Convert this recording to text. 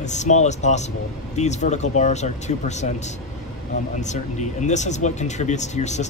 As small as possible. These vertical bars are 2% uncertainty, and this is what contributes to your system.